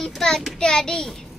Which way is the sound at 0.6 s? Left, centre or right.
Centre.